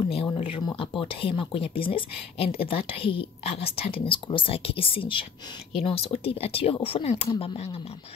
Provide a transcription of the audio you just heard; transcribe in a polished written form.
Neo noLeremo about her magwinya business and that he akasithandi nesikolo sakhe esintsha. So uTibi Athi, "Yo, ufuna ngicamba amanga, mama."